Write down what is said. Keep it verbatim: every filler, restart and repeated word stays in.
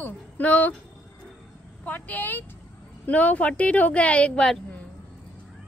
No. Forty eight. No, forty eight हो गया एक बार।